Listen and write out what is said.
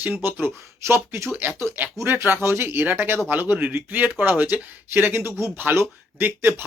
মেশিনপত্র সব কিছু এত অ্যাকুরেট রাখা হয়েছে, এরাটাকে এত ভালো করে রিক্রিয়েট করা হয়েছে, সেটা কিন্তু খুব ভালো দেখতে।